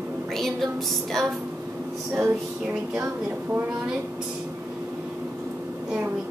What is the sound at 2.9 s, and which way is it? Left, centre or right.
Speech, right.